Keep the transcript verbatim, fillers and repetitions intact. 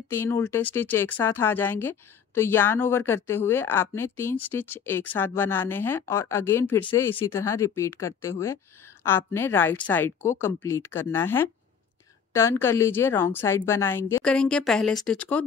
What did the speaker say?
तीन उल्टे स्टिच एक साथ आ जाएंगे। तो यार्न ओवर करते हुए आपने तीन स्टिच एक साथ बनाने हैं और अगेन फिर से इसी तरह रिपीट करते हुए आपने राइट साइड को कंप्लीट करना है। टर्न कर लीजिए, रॉन्ग साइड बनाएंगे। करेंगे पहले स्टिच को।